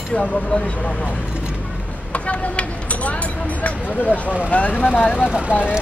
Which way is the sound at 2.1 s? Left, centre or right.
Left.